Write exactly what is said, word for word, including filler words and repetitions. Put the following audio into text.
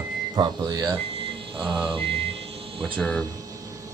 Properly yet, um, which are.